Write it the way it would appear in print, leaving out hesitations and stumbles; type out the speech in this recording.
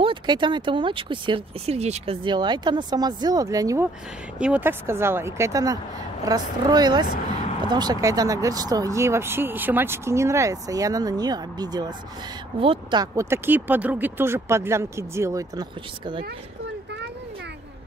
Вот Кайтана этому мальчику сердечко сделала. А это она сама сделала для него. И вот так сказала. И Кайтана расстроилась, потому что Кайтана говорит, что ей вообще еще мальчики не нравятся. И она на нее обиделась. Вот так. Вот такие подруги тоже подлянки делают, она хочет сказать.